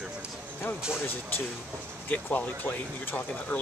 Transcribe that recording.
How important is it to get quality play? You're talking about early.